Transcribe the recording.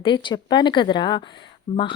అదే చెప్పాను కదరా.